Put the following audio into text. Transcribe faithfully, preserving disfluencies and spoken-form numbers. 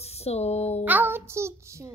So I will teach you.